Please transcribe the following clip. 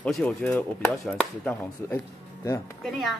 而且我觉得我比较喜欢吃蛋黄酥。哎，等一下，给你啊。